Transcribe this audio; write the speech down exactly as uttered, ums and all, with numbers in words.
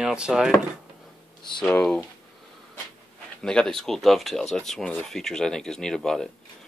Outside. So, and they got these cool dovetails. That's one of the features I think is neat about it.